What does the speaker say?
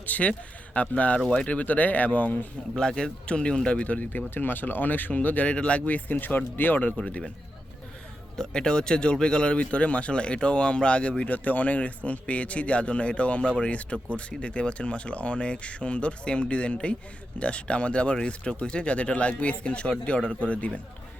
হচ্ছে আপনার হোয়াইটের ভিতরে এবং ব্ল্যাকের চুন্ডি উন্ডার ভিতরে দেখতে পাচ্ছেন মাশাআল্লাহ অনেক সুন্দর। যারা এটা লাগবে স্ক্রিনশট দিয়ে অর্ডার করে দিবেন। তো এটা হচ্ছে জলপাই কালারের ভিতরে মাশাআল্লাহ, এটাও আমরা আগে ভিডিওতে অনেক রেসপন্স পেয়েছি, যার জন্য এটাও আমরা আবার রিস্টক করছি। দেখতে পাচ্ছেন মাশাআল্লাহ অনেক সুন্দর সেম ডিজাইনটাই, যা সেটা আমাদের আবার রিস্টক হয়েছে। যাদের এটা লাগবে স্ক্রিনশট দিয়ে অর্ডার করে দিবেন।